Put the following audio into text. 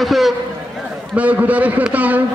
से मैं गुजारिश करता हूं।